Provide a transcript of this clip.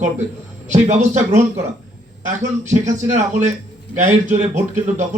করবে, সেই ব্যবস্থা গ্রহণ করা। এখন শেখ হাসিনার আমলে গায়ের জোরে ভোট কেন্দ্র দখল।